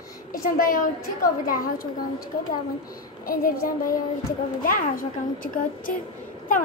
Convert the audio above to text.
If somebody already took over that house, we're going to go to that one. And if somebody already took over that house, we're going to go to that one.